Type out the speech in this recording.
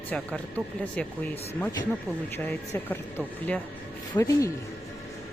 Ця картопля, з якої смачно получається картопля фрі.